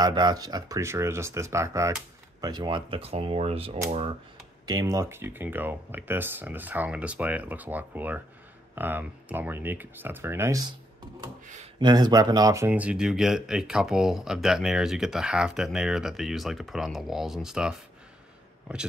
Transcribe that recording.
Bad Batch, I'm pretty sure it was just this backpack. But if you want the Clone Wars or game look, you can go like this. And this is how I'm going to display it. It looks a lot cooler, a lot more unique. So that's very nice. And then his weapon options, you do get a couple of detonators. You get the half detonator that they use like to put on the walls and stuff, which is